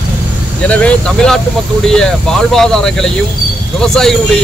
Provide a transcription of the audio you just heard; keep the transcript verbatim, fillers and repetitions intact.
எனவே தமிழ்நாட்டு மக்களுடைய வாழ்வாதாரங்களையும் விவசாயிகளுடைய